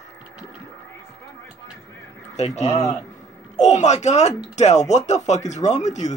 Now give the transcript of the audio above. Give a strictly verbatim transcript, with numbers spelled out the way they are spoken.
Thank you. Uh, Oh my god, Dell, what the fuck is wrong with you?